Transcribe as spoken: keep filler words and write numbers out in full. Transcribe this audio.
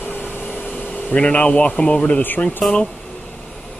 We're gonna now walk them over to the shrink tunnel.